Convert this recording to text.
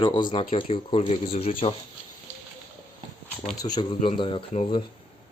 Oznak jakiegokolwiek zużycia. Łańcuszek wygląda jak nowy.